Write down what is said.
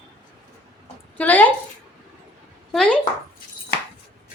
চলে যাই, চলে যাই।